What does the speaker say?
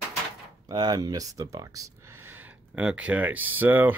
I missed the box. Okay, so